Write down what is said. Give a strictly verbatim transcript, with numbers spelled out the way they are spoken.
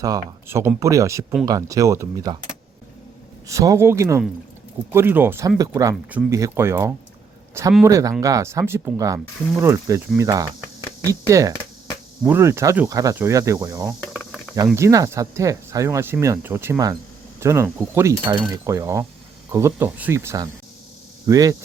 소금 뿌려 십 분간 재워둡니다. 소고기는 국거리로 삼백 그램 준비했고요. 찬물에 담가 삼십 분간 핏물을 빼줍니다. 이때 물을 자주 갈아줘야 되고요. 양지나 사태 사용하시면 좋지만 저는 국거리 사용했고요. 그것도 수입산. 왜